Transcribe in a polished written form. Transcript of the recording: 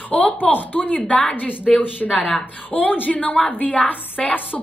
Oportunidades Deus te dará. Onde não havia acesso